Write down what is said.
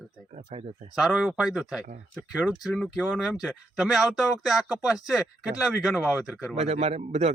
ફાયદો થાય. સારો એવો ફાયદો થાય. હા. તો ખેડૂતશ્રીનું કહેવાનું એમ છે, તમે આવતા વખતે આ કપાસ છે કેટલા વીઘાનો વાવેતર કરવાનો? બધા મારે બધો.